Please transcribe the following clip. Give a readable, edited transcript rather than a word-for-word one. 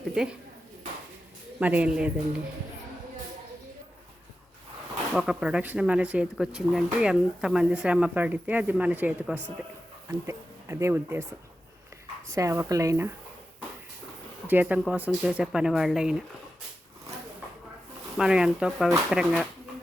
తప్పితే మరేం లేదండి. ఒక ప్రొడక్షన్ మన చేతికి వచ్చిందంటే ఎంతమంది శ్రమ పడితే అది మన చేతికి వస్తుంది, అంతే. అదే ఉద్దేశం. సేవకులైనా, జీతం కోసం చేసే పని వాళ్ళైనా మనం ఎంతో పవిత్రంగా.